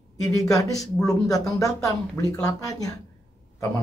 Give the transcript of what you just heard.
Ini gadis belum datang-datang beli kelapanya. Taman.